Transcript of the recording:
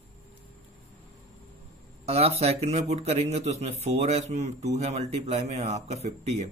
अगर आप सेकंड में पुट करेंगे तो इसमें 4 है, इसमें 2 है, मल्टीप्लाई में आपका 50 है।